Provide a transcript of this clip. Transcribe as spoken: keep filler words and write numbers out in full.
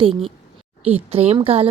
തേങ്ങി. ഇത്രയും കാലം.